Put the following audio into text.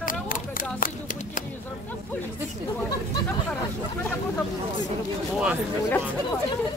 Караоке, да, сидю по телевизору, там співаю, там хорошо. Ой.